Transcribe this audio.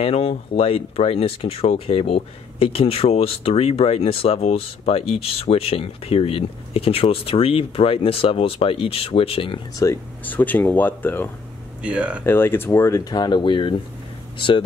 Nanlite brightness control cable. It controls 3 brightness levels by each switching, period. It controls 3 brightness levels by each switching. It's like, switching what though? Yeah. It's worded kind of weird. So